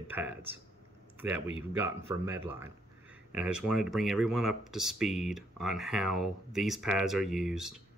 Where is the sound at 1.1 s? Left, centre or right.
Centre.